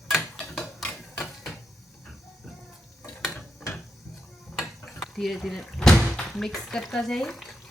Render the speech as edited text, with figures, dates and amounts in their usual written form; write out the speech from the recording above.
ધીરે ધીરે મિક્સ કરતા જઈએ.